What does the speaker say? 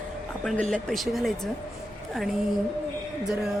आपण गल्ल्यात पैसे घालायचं आणि जर.